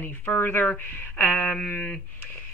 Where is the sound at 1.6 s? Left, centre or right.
Left.